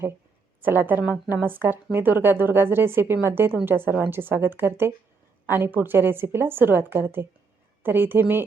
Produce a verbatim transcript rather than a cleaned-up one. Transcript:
चला तर मग नमस्कार, मी दुर्गा, दुर्गाज रेसिपीमध्ये तुमच्या सर्वांचे स्वागत करते आणि पुढच्या रेसिपीला सुरुवात करते. तर इथे मी.